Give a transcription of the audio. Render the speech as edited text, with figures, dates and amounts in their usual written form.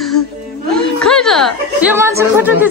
खै त यो मान्छे फोटो।